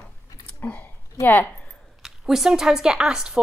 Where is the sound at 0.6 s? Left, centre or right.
Left.